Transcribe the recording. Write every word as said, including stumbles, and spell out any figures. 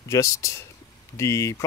Just the